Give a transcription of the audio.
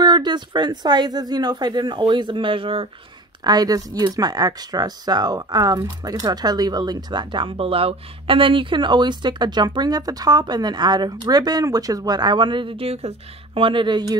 Different sizes, you know, if I didn't always measure, I just used my extra. So, like I said, I'll try to leave a link to that down below. And then you can always stick a jump ring at the top and then add a ribbon, which is what I wanted to do because I wanted to use